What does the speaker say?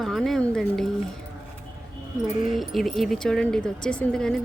బాగానే ఉందండి. మరి ఇది చూడండి, ఇది వచ్చేసింది కానీ.